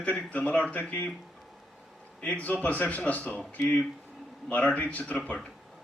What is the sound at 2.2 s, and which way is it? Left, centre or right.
A man's voice, centre.